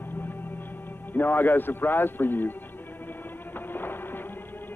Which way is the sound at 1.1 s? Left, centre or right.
Left.